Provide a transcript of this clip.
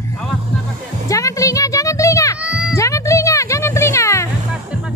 Jangan telinga, jangan telinga. Jangan telinga, jangan telinga.